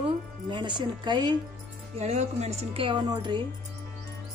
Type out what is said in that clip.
ಮೆಣಸಿನ್ಕಾಯಿ, ಎಳೆಯೋಕೆ ಮೆಣಸಿನ್ಕಾಯಿ ಅವ ನೋಡ್ರಿ.